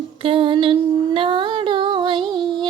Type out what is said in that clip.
కనున్నాడు.